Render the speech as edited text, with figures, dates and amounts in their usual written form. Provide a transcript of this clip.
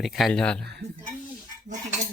ખાઈ લો.